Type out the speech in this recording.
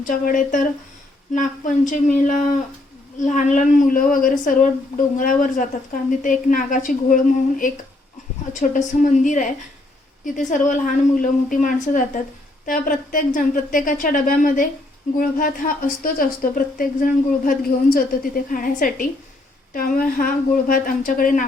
आमच्याकडे तर नागपंचमीला लहान लहान मुलं वगैरे सर्व डोंगरावर जातात, कारण तिथे एक नागाची घोळ म्हणून एक छोटंसं मंदिर आहे. तिथे सर्व लहान मुलं, मोठी माणसं जातात. त्या प्रत्येकजण, प्रत्येकाच्या डब्यामध्ये गुळभात हा असतोच असतो. प्रत्येकजण गुळभात घेऊन जातो तिथे खाण्यासाठी. त्यामुळे हा गुळभात आमच्याकडे.